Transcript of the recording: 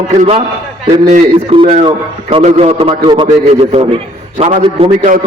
খেলবা, তেমনি স্কুলে কলেজেও তোমাকে ওভাবে এগিয়ে যেতে হবে। সামাজিক ভূমিকাও।